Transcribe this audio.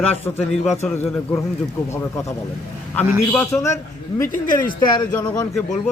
রাষ্ট্রতে নির্বাচনের জন্য গ্রহণযোগ্যভাবে কথা বলেন। আমি নির্বাচনের মিটিংয়ের ইশতেহারে জনগণকে বলবো।